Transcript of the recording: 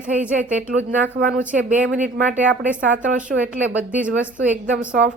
થઈ જાય તેટલું જ નાખવાનું છે. 2 મિનિટ માટે આપણે સાતળશું એટલે બધી જ વસ્તુ એકદમ સોફ્ટ.